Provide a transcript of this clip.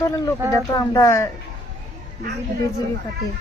দলের লোক, এটা তো আমরা বিজেপি পার্টি।